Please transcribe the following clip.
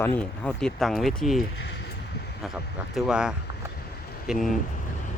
ตอนนี้เราติดตั้งเวที นะครับก็ถือว่า เป็น